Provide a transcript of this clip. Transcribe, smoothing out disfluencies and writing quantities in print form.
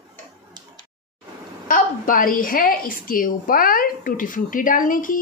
अब बारी है इसके ऊपर टूटी फ्रूटी डालने की।